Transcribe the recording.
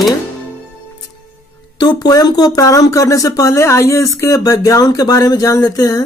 तो पोएम को प्रारंभ करने से पहले आइए इसके बैकग्राउंड के बारे में जान लेते हैं।